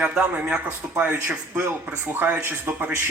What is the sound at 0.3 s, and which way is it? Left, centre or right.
A man's voice, right.